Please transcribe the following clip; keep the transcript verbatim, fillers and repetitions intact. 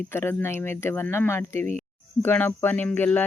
ಈ ಥರದ ನೈವೇದ್ಯವನ್ನು ಮಾಡ್ತೀವಿ. ಗಣಪ ನಿಮಗೆಲ್ಲ.